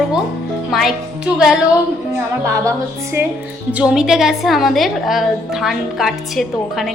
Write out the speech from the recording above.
মা একটু গেল, আমার বাবা হচ্ছে জমিতে গেছে, আমাদের ধান কাটছে, তো ওখানে।